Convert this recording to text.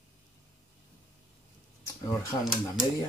Orjan onda media.